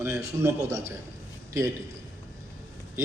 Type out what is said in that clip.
মানে শূন্য পদ আছে এখন টিআইটিতে।